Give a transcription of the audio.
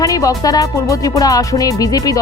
বক্তারা পূর্ব ত্রিপুরা আসনে বিজেপি।